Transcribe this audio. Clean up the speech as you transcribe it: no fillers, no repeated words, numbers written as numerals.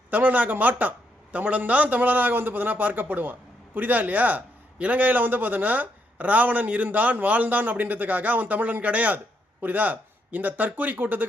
தமிழனாக மாட்டான். தமிழன் தான் தமிழனாக வந்து பார்த்தீங்கன்னா பார்க்கப்படுவான். புரியுதா இல்லையா? இலங்கையில் வந்து பார்த்தீங்கன்னா ராவணன் இருந்தான் வாழ்ந்தான் அப்படின்றதுக்காக அவன் தமிழன் கிடையாது. புரியுதா? இந்த தற்குறி கூட்டத்துக்கு.